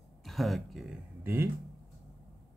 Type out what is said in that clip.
Okey, D.